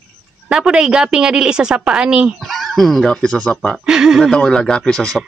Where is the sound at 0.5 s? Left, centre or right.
Centre.